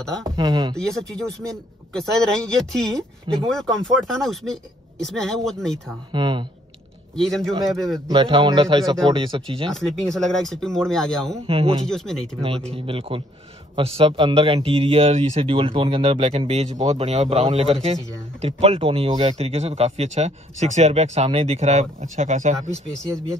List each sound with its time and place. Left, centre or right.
0.2 s speech: centre
0.7 s speech: centre
6.1 s speech: centre
7.2 s speech: centre
8.1 s speech: centre
9.7 s speech: centre
11.4 s speech: centre
11.9 s speech: centre
12.4 s speech: right